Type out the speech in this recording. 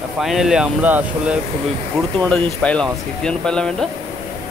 Finally আমরা আসলে খুবই গুরুত্বপূর্ণ একটা জিনিস পাইলাম আজকে। কি যেন পাইলাম এটা?